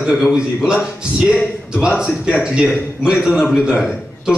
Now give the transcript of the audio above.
Гагаузии была все 25 лет. Мы это наблюдали. То,